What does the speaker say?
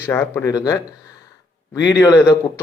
Share பண்ணிவிடுங்க. வீடியோவில் ஏதாவது குற்றம்.